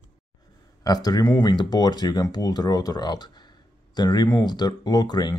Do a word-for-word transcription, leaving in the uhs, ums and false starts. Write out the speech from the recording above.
After removing the board, you can pull the rotor out. Then remove the lock ring.